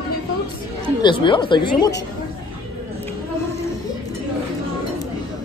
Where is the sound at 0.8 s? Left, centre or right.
Centre.